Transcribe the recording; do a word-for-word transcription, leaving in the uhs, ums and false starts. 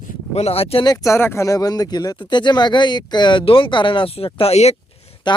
पण अचानक चारा खाणं बंद केलं तर त्याच्या मागं एक अ, दोन कारण असू शकतात. एक तर.